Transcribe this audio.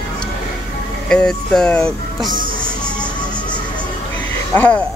It's the